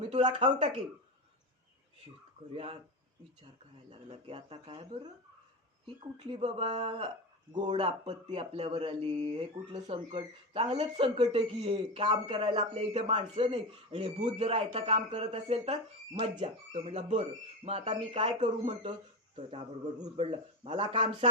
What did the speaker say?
मी तुला खाऊ टाकीन. शेतकरी विचार करायला लागला की आता काय बरं, ही कुठली बाबा गोड आपत्ती आपल्यावर आली, हे कुठलं संकट, चांगलंच संकट आहे की हे काम करायला आपल्या इथे माणसं नाही आणि हे भूत जर आयतं काम करत असेल तर मज्जा. तो म्हणला बरं मग आता मी काय करू म्हणतो. तर त्याबरोबर भूत म्हणलं मला काम सांग.